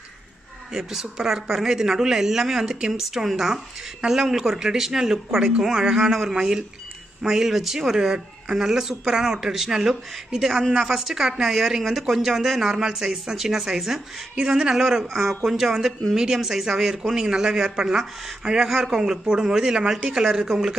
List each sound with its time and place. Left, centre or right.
0.7 s speech: centre
14.3 s speech: centre
17.1 s speech: centre